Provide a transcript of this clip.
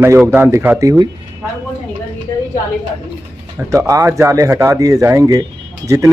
योगदान दिखाती हुई। तो आज जाले हटा दिए जाएंगे जितने।